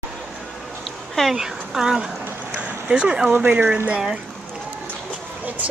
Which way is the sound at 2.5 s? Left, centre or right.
Right.